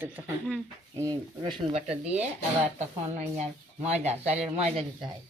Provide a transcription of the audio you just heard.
তখন এই রসুন বাটা দিয়ে আবার তখন ওই আর ময়দা, চালের ময়দা দিতে হয়।